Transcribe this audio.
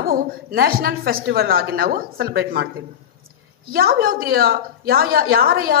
ನಾವು national festival ಆಗಿ ನಾವು ಸೆಲೆಬ್ರೇಟ್ ಮಾಡ್ತೀವಿ. ಯಾವ್ಯಾವ ಯಾರ.